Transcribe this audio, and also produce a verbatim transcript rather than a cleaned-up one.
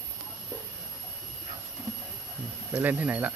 ไปเล่นที่ไหนละ